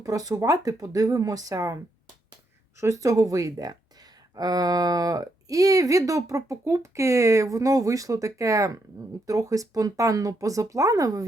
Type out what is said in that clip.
Просувати, подивимося, що з цього вийде. І відео про покупки, воно вийшло таке трохи спонтанно позапланове.